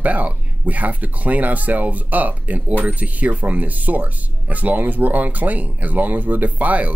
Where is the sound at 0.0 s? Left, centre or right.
Right.